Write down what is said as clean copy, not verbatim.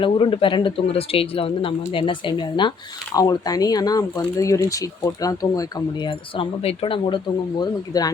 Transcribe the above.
உருண்டு பிறண்டு தூங்குற ஸ்டேஜில் வந்து நம்ம வந்து என்ன செய்ய முடியாதுன்னா, அவங்களுக்கு தனியானா நமக்கு வந்து யூரின் ஷீட் போட்டுலாம் தூங்க வைக்க முடியாது. ஸோ நம்ம பெட்டோட நம்ம கூட தூங்கும்போது நமக்கு இது.